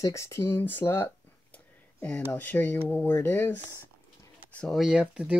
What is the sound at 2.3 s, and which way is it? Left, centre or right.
Speech, left.